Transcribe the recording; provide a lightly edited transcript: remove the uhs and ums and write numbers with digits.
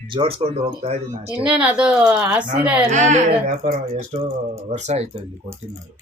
ಜೋಡಿಸ್ಕೊಂಡು ಹೋಗ್ತಾ ಇದೀನಿ ಅಷ್ಟೇ. ಇನ್ನೇನು ಅದು ಆ ಸೀರೆ ನಾನು ಇಲ್ಲಿ ವ್ಯಾಪಾರ ಎಷ್ಟೋ ವರ್ಷ ಆಯ್ತು ಇಲ್ಲಿ ಕೊಡ್ತೀನಿ ನಾವು.